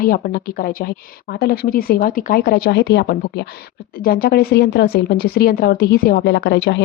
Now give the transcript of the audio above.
ही आपण नक्की करायची आहे. माता लक्ष्मीची सेवा ती काय करायची आहे ते आपण बघूया. ज्यांच्याकडे श्रीयंत्र असेल म्हणजे श्रीयंत्रावरती ही सेवा आपल्याला करायची आहे.